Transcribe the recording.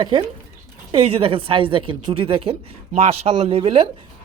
দেখেন, এই যে দেখেন সাইজ দেখেন, জুটি দেখেন, মাশাআল্লাহ লেভেলের।